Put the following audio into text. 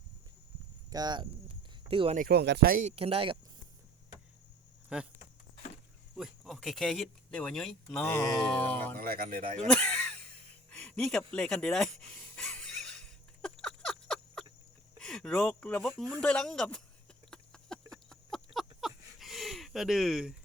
ก็ ถือว่าในโครงการใช้แค่ได้ครับ ฮะ อุ้ยโอเคแค่ฮิตได้ว่าเย้ยนอน ต้องแลกกันได้ นี่ครับเลขกันได้ โรคระบบหมุนถอยหลังกับ ก็ดื้อ